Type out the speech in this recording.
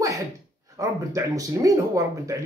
واحد، رب نتاع المسلمين هو رب نتاع.